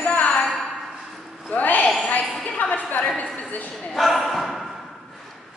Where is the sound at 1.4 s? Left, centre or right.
Left.